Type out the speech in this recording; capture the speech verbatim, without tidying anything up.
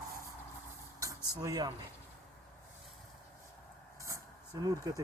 Слоями. Синулька.